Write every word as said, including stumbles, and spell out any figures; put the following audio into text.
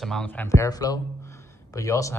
Amount of ampere flow, but you also